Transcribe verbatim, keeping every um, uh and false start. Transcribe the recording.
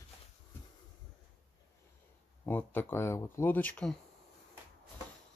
Вот такая вот лодочка.